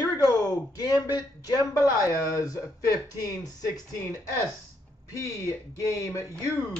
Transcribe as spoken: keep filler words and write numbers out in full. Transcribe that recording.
Here we go, Gambit Jambalayas fifteen sixteen S P Game Used.